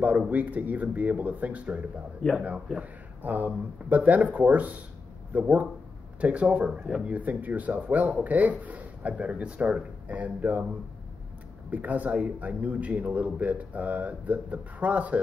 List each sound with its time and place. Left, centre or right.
0.3 s speech: right
3.2 s speech: right; by 7.0 s centre
7.1 s speech: right
11.7 s speech: right